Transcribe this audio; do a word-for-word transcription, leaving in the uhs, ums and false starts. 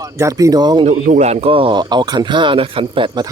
ญาติพี่น้องลูกหลานก็เอาขันห้านะขันแปดมา